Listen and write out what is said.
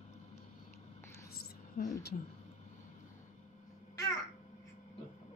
جان.